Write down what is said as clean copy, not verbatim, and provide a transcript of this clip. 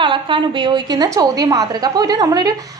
അളക്കാൻ ഉപയോഗിക്കുന്ന ചോദ്യ മാതൃക. അപ്പോൾ നമ്മളൊരു